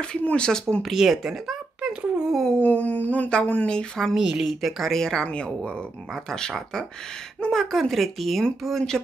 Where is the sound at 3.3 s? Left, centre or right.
Left.